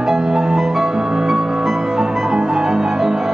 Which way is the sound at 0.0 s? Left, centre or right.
Centre.